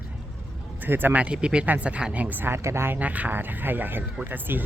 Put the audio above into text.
คือจะมาที่พิพิธภัณฑ์สถานแห่งชาติก็ได้นะคะ ถ้าใครอยากเห็นพระพุทธสี